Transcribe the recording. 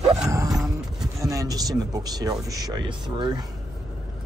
And then just in the books here, I'll just show you through.